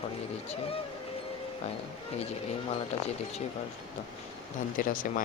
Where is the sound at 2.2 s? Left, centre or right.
Left.